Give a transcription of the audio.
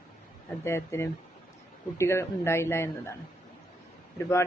അദ്ദേഹത്തിന് കുട്ടികൾ ഉണ്ടായില്ല എന്നതാണ്. ഒരുപാട്.